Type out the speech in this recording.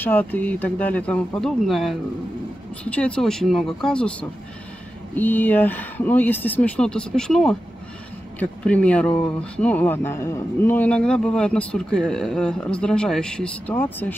И так далее и тому подобное. Случается очень много казусов. И, ну, если смешно, то смешно, как, к примеру, ну, ладно, но иногда бывают настолько раздражающие ситуации,